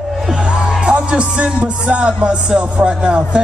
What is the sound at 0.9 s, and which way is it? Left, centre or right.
Music, right.